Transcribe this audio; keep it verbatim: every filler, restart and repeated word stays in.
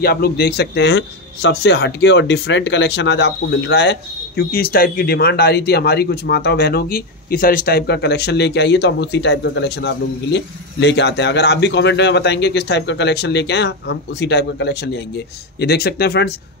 आप लोग देख सकते हैं सबसे हटके और डिफरेंट कलेक्शन आज आपको मिल रहा है, क्योंकि इस टाइप की डिमांड आ रही थी हमारी कुछ माता बहनों की कि सर इस टाइप का कलेक्शन लेके आइए, तो हम उसी टाइप का कलेक्शन आप लोगों के लिए लेके आते हैं। अगर आप भी कमेंट में बताएंगे किस टाइप का कलेक्शन लेके आए, हम उसी टाइप का कलेक्शन ले आएंगे। ये देख सकते हैं फ्रेंड्स।